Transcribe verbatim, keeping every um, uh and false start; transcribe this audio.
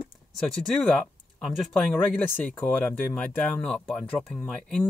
So to do that, I'm just playing a regular C chord, I'm doing my down up, but I'm dropping my